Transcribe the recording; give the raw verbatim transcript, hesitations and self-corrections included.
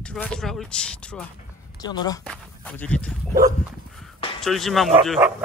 들어와, 들어와, 옳지, 들어와. 뛰어놀아. 모들이들. 쫄지마, 모들.